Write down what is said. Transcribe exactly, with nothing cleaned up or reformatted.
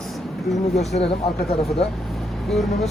Ürünü gösterelim arka tarafı da. Bu ürünümüz.